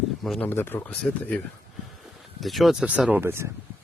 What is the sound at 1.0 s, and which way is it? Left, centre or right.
Speech, centre.